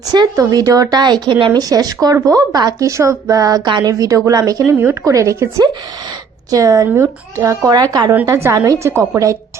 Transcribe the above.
তো ভিডিওটা এখানে আমি শেষ করব। বাকি সব গানের ভিডিওগুলো আমি এখানে মিউট করে রেখেছি। মিউট করার কারণটা জানোই যে কপিরাইট।